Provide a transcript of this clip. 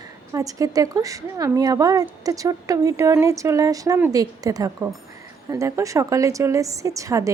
আজকে দেখো আমি আবার একটা ছোট্ট ভিডিও নিয়ে চলে আসলাম, দেখতে থাকো। দেখো সকালে চলে এসেছি ছাদে।